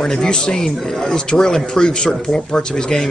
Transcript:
And have you seen, has Terrell improved certain parts of his game?